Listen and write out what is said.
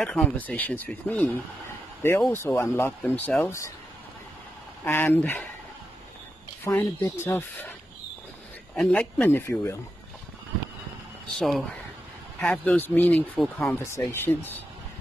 Conversations with me, they also unlock themselves and find a bit of enlightenment, if you will. So have those meaningful conversations.